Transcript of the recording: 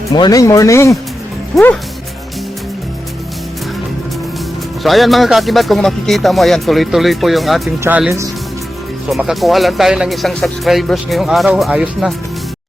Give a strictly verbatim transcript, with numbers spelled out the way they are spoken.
Morning, morning. Woo! So ayan mga kaakibat, kung makikita mo, ayan, tuloy-tuloy po yung ating challenge. So makakuha lang tayo ng isang subscribers ngayong araw, ayos na.